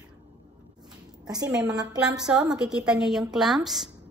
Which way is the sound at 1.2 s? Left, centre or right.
Centre.